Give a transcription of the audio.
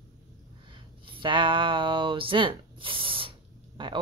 Thousandths. I